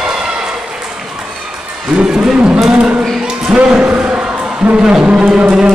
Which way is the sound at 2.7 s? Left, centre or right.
Right.